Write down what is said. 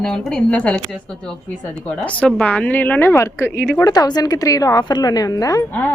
కూడా ఇందులో సెలెక్ట్ చేసుకోవచ్చు ఒక పీస్ అది కూడా. సో బాందినీలోనే వర్క్, ఇది కూడా 1000కి 3లో ఆఫర్లోనే ఉందా?